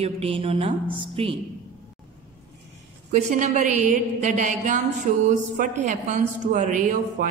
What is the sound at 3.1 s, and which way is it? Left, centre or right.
A woman's voice, right.